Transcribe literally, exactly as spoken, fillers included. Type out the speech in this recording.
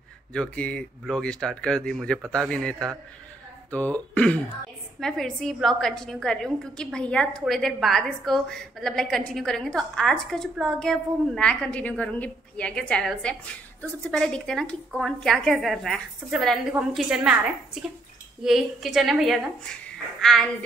जो कि blog start कर दी, मुझे पता भी नहीं था। तो मैं फिर से ये ब्लॉग कंटिन्यू कर रही हूँ क्योंकि भैया थोड़ी देर बाद इसको मतलब लाइक कंटिन्यू करेंगे। तो आज का जो ब्लॉग है वो मैं कंटिन्यू करूँगी भैया के चैनल से। तो सबसे पहले देखते हैं ना कि कौन क्या क्या कर रहा है। सबसे पहले देखो हम किचन में आ रहे हैं, ठीक है, ये किचन है भैया का। एंड।